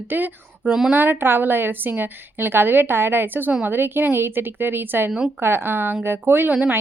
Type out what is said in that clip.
ரொம்ப நேரம் ட்ராவல் ஆயிடுச்சுங்க. எங்களுக்கு அதுவே டயர்ட் ஆயிடுச்சு. ஸோ மதுரைக்கே நாங்கள் 8:30க்கு தான் ரீச் ஆயிருந்தோம். அங்கே கோயில் வந்து 9.